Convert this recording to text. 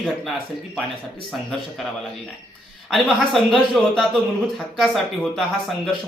घटना असेल की पाण्यासाठी संघर्ष करावा लागलेला आहे. आणि मग हा संघर्ष होता तो मूलभूत हक्कासाठी होता. हा संघर्ष.